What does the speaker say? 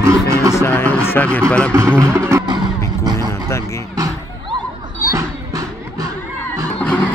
Defensa, el saque para Picún. Picún en ataque.